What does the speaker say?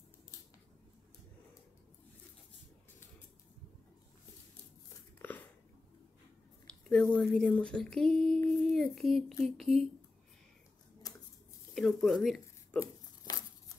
Luego abriremos aquí, aquí, aquí, aquí. Que no puedo abrir.